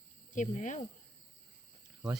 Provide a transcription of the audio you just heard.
ชิมแล้ว.